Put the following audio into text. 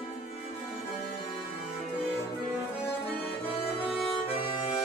(no speech)